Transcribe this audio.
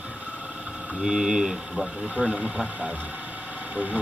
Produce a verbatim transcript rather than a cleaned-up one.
E agora tô retornando pra casa. Hoje.